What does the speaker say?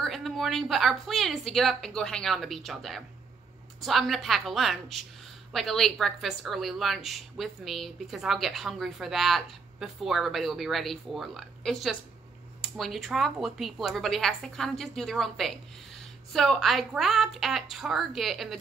In the morning, but our plan is to get up and go hang out on the beach all day. So I'm going to pack a lunch, like a late breakfast, early lunch with me, because I'll get hungry for that before everybody will be ready for lunch. It's just when you travel with people, everybody has to kind of just do their own thing. So I grabbed at Target in the